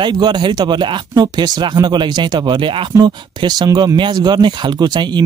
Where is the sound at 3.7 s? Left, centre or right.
Right.